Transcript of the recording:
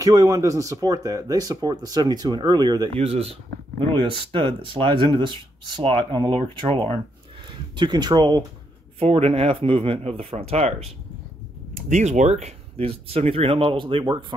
QA1 doesn't support that. They support the 72 and earlier that uses literally a stud that slides into this slot on the lower control arm to control forward and aft movement of the front tires. These work. These 73 and up models, they work fine.